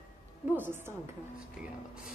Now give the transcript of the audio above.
Boh, sono stanca. Sfigato.